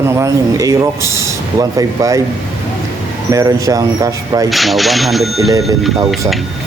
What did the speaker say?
Naman yung Aerox 155, meron siyang cash price na 111,000.